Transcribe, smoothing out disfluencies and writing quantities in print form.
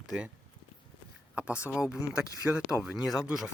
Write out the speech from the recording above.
A pasowałby mu taki fioletowy, nie za dużo.